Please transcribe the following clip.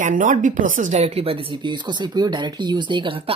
Can not be process directly by the CPU, इसको CPU directly use नहीं कर सकता।